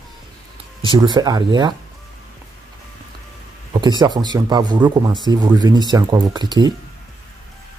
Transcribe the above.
Je refais arrière. Ok, si ça ne fonctionne pas, vous recommencez, vous revenez ici encore, vous cliquez.